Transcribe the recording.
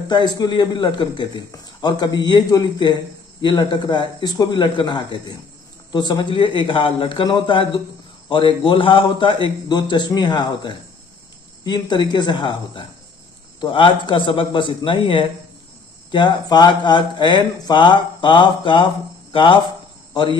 है, इसके लिए भी लटकन कहते हैं। और कभी ये जो लिखते हैं ये लटक रहा है, इसको भी लटकन हा कहते हैं। तो समझ लिए, एक हा लटकन होता है और एक गोल हा होता है, एक दो चश्मी हा होता है, तीन तरीके से हा होता है। तो आज का सबक बस इतना ही है। क्या? फा काफ ऐन, फा काफ काफ काफ और।